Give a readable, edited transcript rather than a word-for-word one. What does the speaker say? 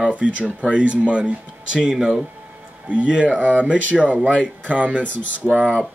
Featuring Praise Money, Pacino. But yeah, make sure y'all like, comment, subscribe.